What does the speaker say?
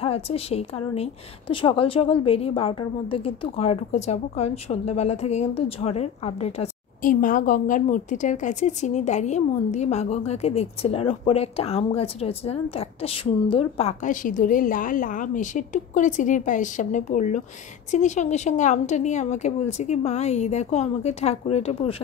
আছে সেই কারণেই। তো সকাল সকাল বেরিয়ে 12টার মধ্যে কিন্তু ঘরে ঢুকে যাব, কারণ সন্ধ্যাবেলা থেকে কিন্তু ঝড়ের আপডেট আছে। এই মা গঙ্গার মূর্তিটার কাছে চিনি দাঁড়িয়ে মন দিয়ে মা গঙ্গাকে দেখছিল। আর ওপরে একটা আম গাছ রয়েছে জানেন তো, একটা সুন্দর পাকা সিঁদুরে লাল আম এসে টুক করে চিনির পায়ের সামনে পড়লো। চিনি সঙ্গে সঙ্গে আমটা নিয়ে আমাকে বলছে কি, মা এই দেখো আমাকে ঠাকুর এটা প্রসাদ।